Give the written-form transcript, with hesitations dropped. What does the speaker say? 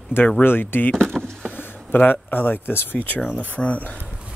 They're really deep, but I like this feature on the front.